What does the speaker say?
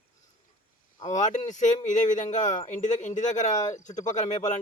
వాటిని సేమ్ ఇదే విధంగా ఇంటి దగ్గర చుట్టుపక్కల మేపాలంటే.